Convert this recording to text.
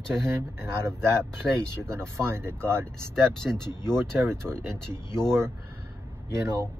To him, and out of that place, you're going to find that God steps into your territory, into your, you know,